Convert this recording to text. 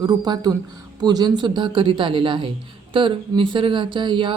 रूपातून पूजनसुद्धा करीत आलेलं आहे. तर निसर्गाच्या या.